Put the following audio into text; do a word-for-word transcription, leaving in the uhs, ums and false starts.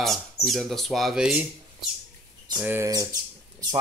Cuidando da Suave aí. É...